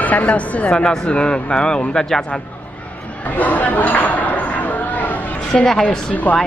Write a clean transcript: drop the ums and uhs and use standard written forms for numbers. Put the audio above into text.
3到4人。 3到4人，然后我们再加餐。现在还有西瓜。